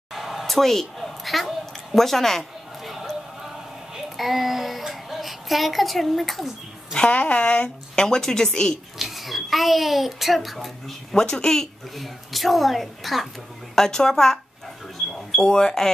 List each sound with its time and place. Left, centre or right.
0.1 s a sound: centre
3.9 s child singing: centre
7.1 s a woman's voice: left
7.9 s speech: centre
8.9 s a child's voice: centre
11.1 s speech: centre
12.0 s a child's voice: centre
13.7 s speech: centre
15.4 s speech: centre